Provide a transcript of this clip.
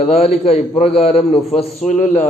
കദാലിക ഇപ്രകാരം നുഫസ്സുലുൽ.